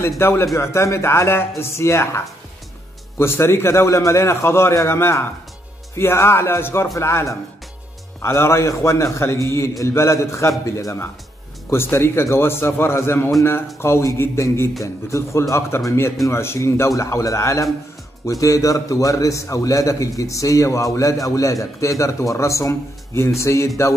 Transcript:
الدولة بيعتمد على السياحة. كوستاريكا دولة مليانة خضار يا جماعة، فيها أعلى أشجار في العالم. على رأي إخواننا الخليجيين البلد اتخبل يا جماعة. كوستاريكا جواز سفرها زي ما قلنا قوي جدا جدا، بتدخل أكتر من 122 دولة حول العالم، وتقدر تورث أولادك الجنسية وأولاد أولادك تقدر تورثهم جنسية دولة.